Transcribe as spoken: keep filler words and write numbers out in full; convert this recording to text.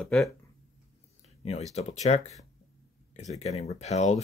Flip it. You always double check. Is it getting repelled?